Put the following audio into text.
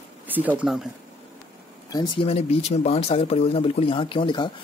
इसी का उपनाम है। फ्रेंड्स, ये मैंने बीच में बाणसागर परियोजना बिल्कुल यहाँ क्यों लिखा?